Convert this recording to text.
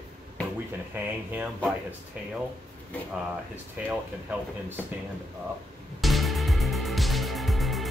Where we can hang him by his tail. His tail can help him stand up.